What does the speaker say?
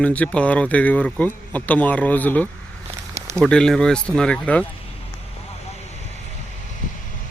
నుంచి 16వ తేదీ వరకు మొత్తం 6 రోజులు పోటీలు నిర్వహిస్తున్నారు ఇక్కడ.